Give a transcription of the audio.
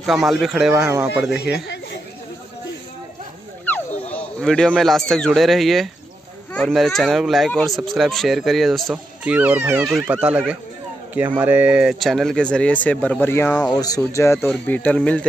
का माल भी खड़े हुआ है वहाँ पर। देखिए वीडियो में लास्ट तक जुड़े रहिए और मेरे चैनल को लाइक और सब्सक्राइब शेयर करिए दोस्तों, कि और भाइयों को भी पता लगे कि हमारे चैनल के ज़रिए से बरबरियाँ और सोजत और बीटल मिलते।